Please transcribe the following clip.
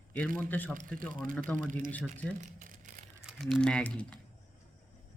এর মধ্যে সবথেকে অন্যতম জিনিস হচ্ছে ম্যাগি।